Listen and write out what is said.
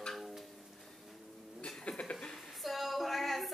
So what I had.